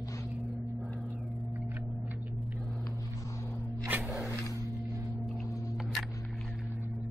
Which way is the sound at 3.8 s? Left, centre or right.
Right.